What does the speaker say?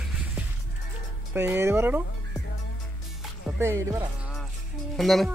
പേര് പറയണോ? പേര് പറ. എന്താണ്?